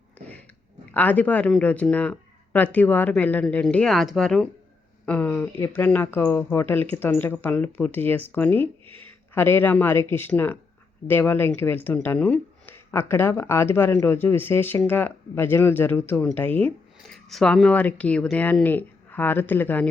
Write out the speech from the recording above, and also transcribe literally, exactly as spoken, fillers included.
ఆదివారం రోజున ప్రతి వారం వెళ్ళండి. ఆదివారం ఎప్పుడైనా నాకు హోటల్కి తొందరగా పనులు పూర్తి చేసుకొని హరే రామ హరే కృష్ణ దేవాలయంకి వెళ్తుంటాను. అక్కడ ఆదివారం రోజు విశేషంగా భజనలు జరుగుతూ ఉంటాయి. స్వామివారికి ఉదయాన్నే హారతులు కానీ.